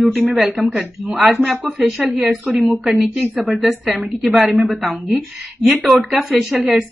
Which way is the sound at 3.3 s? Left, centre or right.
Right.